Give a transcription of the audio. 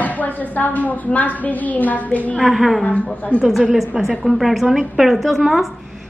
Pues estábamos más busy y más busy. Más cosas. Entonces les pasé a comprar Sonic, pero de todos modos.